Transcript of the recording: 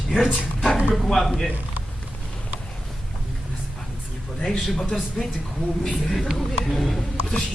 Śmierć? Tak dokładnie. Nikt nas o nic nie podejrzy, bo to zbyt głupie. Ktoś